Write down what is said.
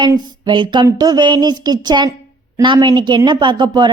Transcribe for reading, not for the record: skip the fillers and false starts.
Friends, welcome to Veni's kitchen. நாம் இன்னைக்கு என்ன பார்க்க போகிறோம்?